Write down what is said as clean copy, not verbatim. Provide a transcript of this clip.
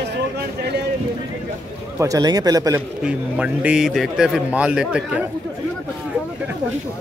तो चलेंगे पहले पहले पूरी मंडी देखते हैं, फिर माल देखते क्या है।